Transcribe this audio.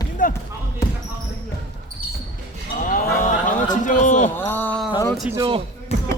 뛴다. 아, 다 놓치죠. 다 놓치죠.